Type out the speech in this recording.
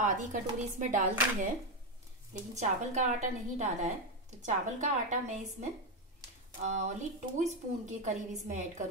आधी कटोरी इसमें डाल दी है, लेकिन चावल का आटा नहीं डाला है। तो चावल का आटा मैं इसमें ओनली 2 स्पून के करीब इसमें ऐड करूँ।